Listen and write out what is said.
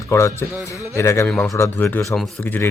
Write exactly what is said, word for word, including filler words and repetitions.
করা হচ্ছে। এর আগে আমি মাংসটা ধুয়ে টুয়ে সমস্ত কিছু।